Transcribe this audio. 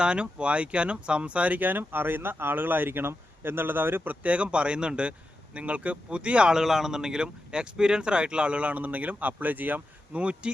എഴുതാനും വായിക്കാനും സംസാരിക്കാനും അറിയുന്ന ആളുകളായിരിക്കണം എന്നുള്ളത് അവർ പ്രത്യേകം പറയുന്നുണ്ട്. നിങ്ങൾക്ക് പുതിയ ആളുകളാണെന്നുണ്ടെങ്കിലും എക്സ്പീരിയൻസ്ഡ് ആയിട്ടുള്ള ആളുകളാണെന്നുണ്ടെങ്കിലും അപ്ലൈ ചെയ്യാം. 100.